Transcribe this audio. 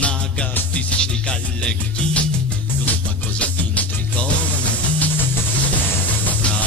Многотысячный коллектив глубоко заинтригован.